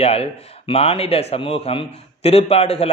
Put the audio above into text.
மானிட சமூகம் திருப்பாடுகள்.